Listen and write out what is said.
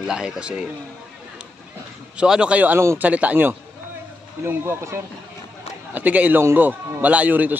Lahi kasi. So ano kayo? Anong salita nyo? Ilonggo ako, sir. At tiga Ilonggo. Malayo rito.